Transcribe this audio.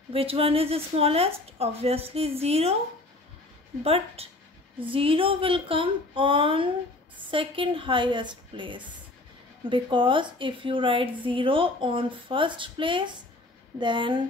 Which one is the smallest? Obviously 0, but 0 will come on second highest place, because if you write 0 on first place, then